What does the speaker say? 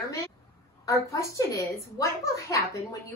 Our question is, what will happen when you